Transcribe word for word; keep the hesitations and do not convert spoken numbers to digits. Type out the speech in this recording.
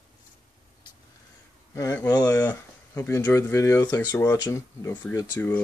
Alright, well, I uh, hope you enjoyed the video. Thanks for watching. Don't forget to uh,